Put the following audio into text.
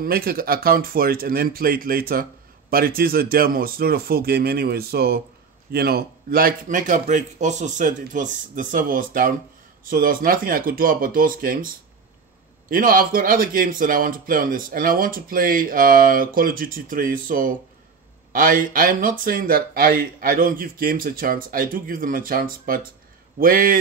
Make an account for it and then play it later. But it is a demo. It's not a full game anyway. So, you know, like Mechabreak also said, it was the server was down. So there was nothing I could do about those games. You know, I've got other games that I want to play on this. And I want to play Call of Duty 3. So I'm not saying that I don't give games a chance. I do give them a chance. But where